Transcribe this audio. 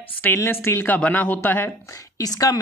Stainless steel का बना होता है। इसका।